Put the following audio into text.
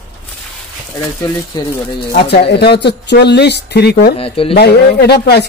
এটা 40 three core. আচ্ছা, এটা হচ্ছে 40 থ্রি কোর। হ্যাঁ, 40। ভাই, এটা প্রাইস?